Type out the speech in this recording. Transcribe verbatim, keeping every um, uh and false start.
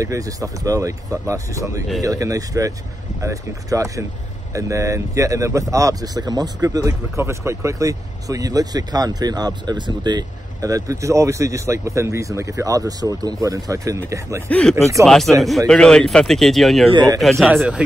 Leg raises stuff as well, like that, that's just something you Yeah. get like a nice stretch and nice contraction, and then yeah, and then with abs, it's like a muscle group that like recovers quite quickly, so you literally can train abs every single day, and then but just obviously just like within reason, like if your abs are sore, don't go in and try training them again. Like, Don't smash them. Like, They're going like fifty kilograms on your yeah, rope crunches. Exactly. Like,